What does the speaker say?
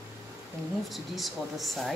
And move to this other side.